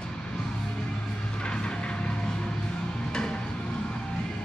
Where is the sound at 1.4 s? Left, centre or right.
Left.